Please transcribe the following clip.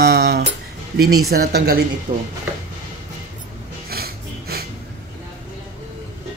Linisan at tanggalin ito.